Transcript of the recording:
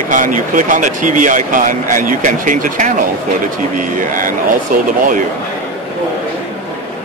Icon, you click on the TV icon and you can change the channel for the TV and also the volume.